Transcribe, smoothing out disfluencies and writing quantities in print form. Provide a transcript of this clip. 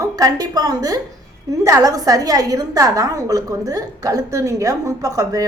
கண்டிப்பாக வந்து இந்த அளவு சரியாக இருந்தால் தான் உங்களுக்கு வந்து கழுத்து நீங்கள் முன்பக்கம்.